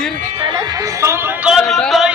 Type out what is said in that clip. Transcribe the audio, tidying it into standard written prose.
Shankar.